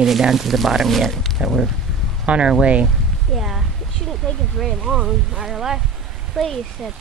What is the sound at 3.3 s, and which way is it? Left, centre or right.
Speech, centre.